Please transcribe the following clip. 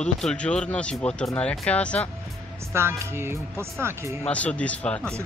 Tutto il giorno si può tornare a casa. Stanchi, un po' stanchi, ma soddisfatti.